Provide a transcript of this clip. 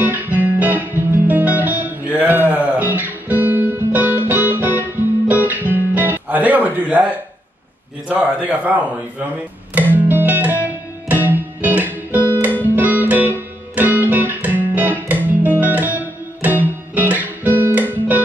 Yeah. I think I'm gonna do that guitar. I think I found one, you feel me?